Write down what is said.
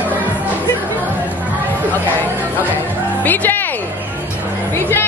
Okay, okay. BJ! BJ!